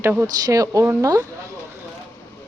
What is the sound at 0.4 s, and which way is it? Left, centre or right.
Speech, right.